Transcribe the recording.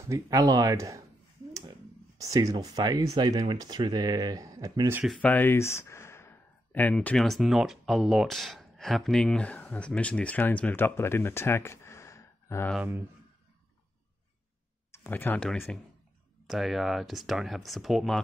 The Allied seasonal phase, they then went through their administrative phase, and to be honest, not a lot happening. As I mentioned, the Australians moved up, but they didn't attack. They can't do anything. They just don't have the support marker.